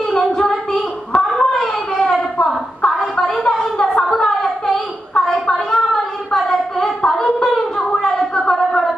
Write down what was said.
நெஞ்சுறுத்தி வன்முறையை வேரறுப்போம். கரை பறிந்த இந்த சமுதாயத்தை கரை பறியாமல் இருப்பதற்கு தனித்து நின்று ஊழலுக்கு குரல்.